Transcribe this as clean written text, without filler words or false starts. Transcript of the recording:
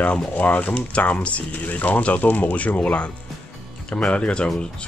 啊磨啊，咁暫時嚟講就都冇穿冇爛。咁係啦，呢個就。